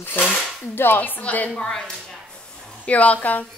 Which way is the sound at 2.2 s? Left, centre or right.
Centre.